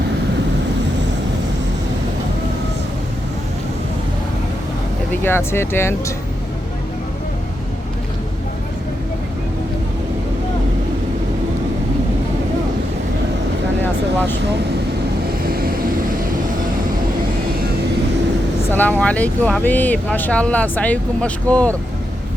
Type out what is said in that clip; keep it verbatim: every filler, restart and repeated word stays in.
এদিকে আছে টেন্ট। এখানে আছে ওয়াশরুম। সালাম আলাইকুম হাবিব, মাশাআল্লাহ, সাইকুম মশকুর।